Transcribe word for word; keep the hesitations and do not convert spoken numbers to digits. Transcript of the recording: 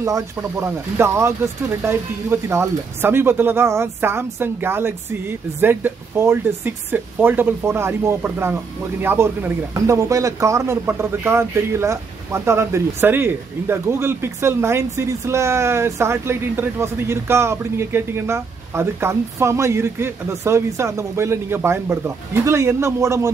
Launch பண்ண போறாங்க இந்த ஆகஸ்ட் ரெண்டாயிரத்தி இருபத்தி நாலுல. சமீபத்துல தான் Samsung Galaxy Z Fold six foldable போனை அறிமுகப்படுத்துனாங்க. உங்களுக்கு ஞாபகம் இருக்குன்னு நினைக்கிறேன். அந்த மொபைலை கார்னர் பண்றதுக்காக தெரியல, வந்தாதான் தெரியும். சரி, இந்த Google pixel nine சீரீஸ்ல சேட்டலைட் இன்டர்நெட் வசதி இருக்கா அப்படின்னு நீங்க கேட்டீங்கன்னா அது கன்ஃபார்மா இருக்கு. அந்த சர்வீஸை அந்த மொபைல்ல நீங்க பயன்படுத்தலாம். இதுல என்ன மோடம்?